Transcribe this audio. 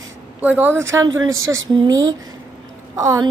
Like all the times when it's just me,